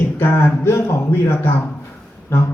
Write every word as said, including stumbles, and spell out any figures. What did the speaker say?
เหตุการณ์เรื่องของวีรกรรม เนาะ